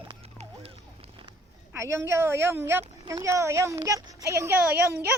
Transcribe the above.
อ่ะยงโยยงยกยงโยยงยกอ่ะยงโยยงยก